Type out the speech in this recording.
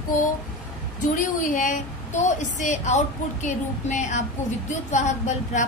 को जुड़ी हुई है, तो इससे आउटपुट के रूप में आपको विद्युत वाहक बल प्राप्त।